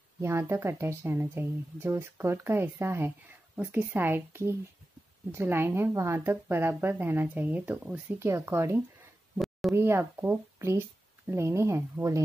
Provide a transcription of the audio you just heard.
यहाँ तक अटैच रहना चाहिए। जो स्कर्ट का हिस्सा है उसकी साइड की जो लाइन है वहाँ तक बराबर रहना चाहिए। तो उसी के अकॉर्डिंग जो भी आपको प्लीट्स लेने हैं वो लेने।